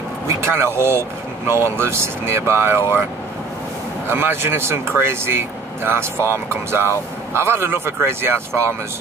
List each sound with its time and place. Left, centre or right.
0.4 s speech: right
4.1 s speech: right